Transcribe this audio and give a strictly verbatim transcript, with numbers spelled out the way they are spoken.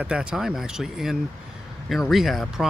At that time, actually, in, in a rehab.